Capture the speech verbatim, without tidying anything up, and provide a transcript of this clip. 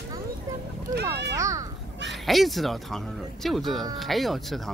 唐僧不老啊！还知道唐僧肉，就知道还要吃唐。